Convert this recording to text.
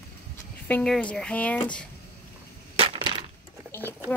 Your fingers, your hands, and your